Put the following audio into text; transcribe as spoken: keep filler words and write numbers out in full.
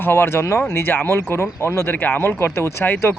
হওয়ার জন্য নিজে আমল করুন, অন্যদেরকে আমল করতে উৎসাহিত।